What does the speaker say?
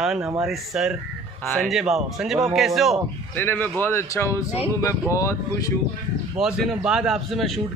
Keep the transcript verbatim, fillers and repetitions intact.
हमारे सर संजय भाव। संजय भाव, कैसे हो? नहीं नहीं मैं बहुत अच्छा हूँ सोनू, मैं बहुत खुश हूँ। बहुत दिनों बाद आपसे मैं शूट।